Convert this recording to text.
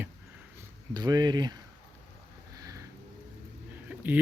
Двері. І